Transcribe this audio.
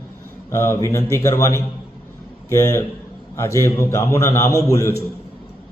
વિનંતી કરવાની કે આજે હું ગામોના નામો બોલ્યો છું.